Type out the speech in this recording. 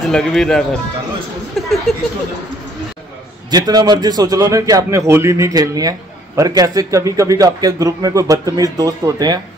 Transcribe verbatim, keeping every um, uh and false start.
लग भी रहा है फिर। जितना मर्जी सोच लो ना कि आपने होली नहीं खेलनी है, पर कैसे कभी कभी आपके ग्रुप में कोई बदतमीज दोस्त होते हैं।